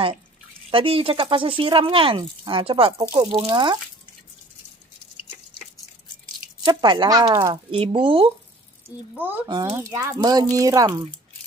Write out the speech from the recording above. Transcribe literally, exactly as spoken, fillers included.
Tadi you cakap pasal siram kan? Ha, cepat, pokok bunga. Cepatlah. Ibu. Ibu ha, siram. Menyiram.